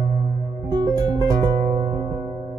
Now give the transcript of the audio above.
(no speech)